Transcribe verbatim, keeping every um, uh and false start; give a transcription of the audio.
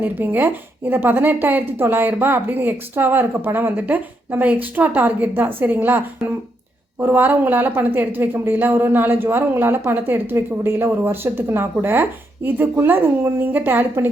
பண்ணியிருப்பீங்க. இந்த பதினெட்டாயிரத்தி தொள்ளாயிரரூபா அப்படின்னு எக்ஸ்ட்ராவாக இருக்க பணம் வந்துட்டு நம்ம எக்ஸ்ட்ரா டார்கெட் தான், சரிங்களா? ஒரு வாரம் உங்களால் பணத்தை எடுத்து வைக்க முடியல, ஒரு நாலஞ்சு வாரம் உங்களால் பணத்தை எடுத்து வைக்க முடியல ஒரு வருஷத்துக்குனா கூட இதுக்குள்ளே நீங்கள் டேலி பண்ணி.